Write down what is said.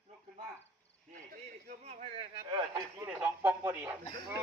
ลุกขึ้นมา นี่ นี่คือมอบให้เลยครับ เออ ซื้อสีได้สองปองพอดี